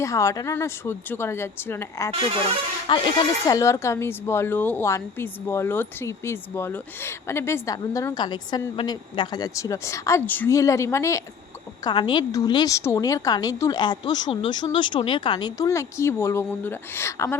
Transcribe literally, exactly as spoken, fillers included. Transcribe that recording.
হাওয়াটা না না সহ্য করা যাচ্ছিলো না, এত গরম। আর এখানে সালোয়ার কামিজ বলো, ওয়ান পিস বলো, থ্রি পিস বলো, মানে বেশ দারুণ দারুণ কালেকশান মানে দেখা যাচ্ছিলো। আর জুয়েলারি মানে কানের দুলের, স্টোনের কানের দুল, এত সুন্দর সুন্দর স্টোনের কানের দুল না, কী বলবো বন্ধুরা। আমার।